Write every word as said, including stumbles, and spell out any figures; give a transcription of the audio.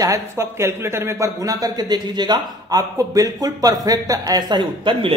चाहे तो इसको आप कैलकुलेटर में एक बार गुना करके देख लीजिएगा, आपको बिल्कुल परफेक्ट ऐसा ही उत्तर मिलेगा।